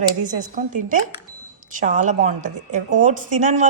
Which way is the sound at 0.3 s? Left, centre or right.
Right.